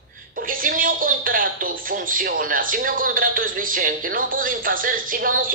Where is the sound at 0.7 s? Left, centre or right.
Right.